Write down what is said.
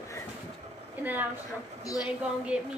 And then I was like, you ain't gonna get me.